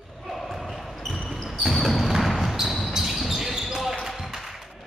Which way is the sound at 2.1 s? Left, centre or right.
Centre.